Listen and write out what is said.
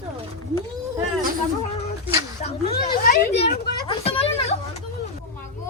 হ্যাঁ।